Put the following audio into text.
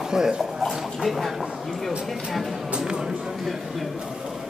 Play it. Hit happy. You go hit happy.